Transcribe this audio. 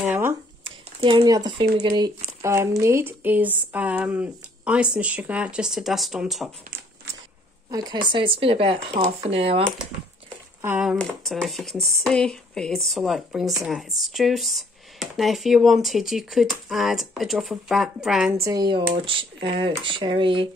Hour. The only other thing we're going to need is icing sugar just to dust on top. Okay, so it's been about half an hour. Don't know if you can see, but it sort of like brings out its juice. Now, if you wanted, you could add a drop of brandy or sherry.